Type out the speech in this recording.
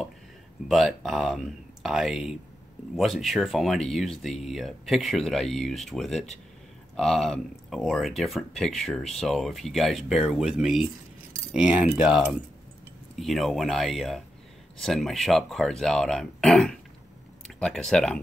But I wasn't sure if I wanted to use the picture that I used with it or a different picture. So if you guys bear with me, and you know, when I send my shop cards out, I'm like I said, I'm